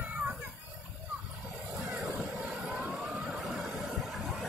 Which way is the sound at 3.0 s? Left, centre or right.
Centre.